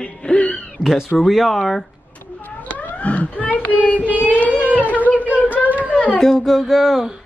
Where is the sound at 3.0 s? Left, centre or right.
Left.